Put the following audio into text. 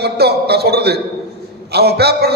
மட்டும் நான் சொல்றது, அவன் பேப்பர்ல.